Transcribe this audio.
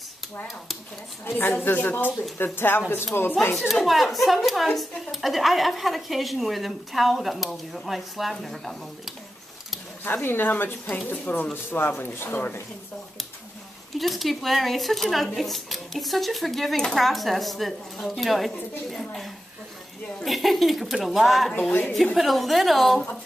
Wow, okay, that's nice. And And it doesn't does get moldy. the towel gets full of paint? Once in a while, sometimes, I've had occasion where the towel got moldy, but my slab never got moldy. How do you know how much paint to put on the slab when you're starting? You just keep layering. It's such a forgiving process that, you know, you can put a lot, you put a little.